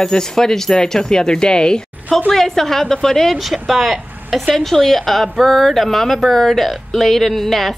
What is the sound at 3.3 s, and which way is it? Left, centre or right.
Speech, centre.